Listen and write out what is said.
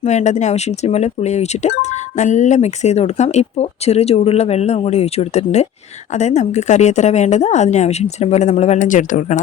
വേണ്ടതിന് ആവശ്യത്തിന് പോലെ പുളി ഒഴിച്ചിട്ട് നല്ല മിക്സ് ചെയ്ത് കൊടുക്കാം. ഇപ്പോൾ ചെറിയ ചൂടുള്ള വെള്ളവും കൂടി ഒഴിച്ചു കൊടുത്തിട്ടുണ്ട്. അതായത് നമുക്ക് കറി എത്ര വേണ്ടത് അതിനാവശ്യത്തിന് പോലെ നമ്മൾ വെള്ളം ചേർത്ത് കൊടുക്കണം.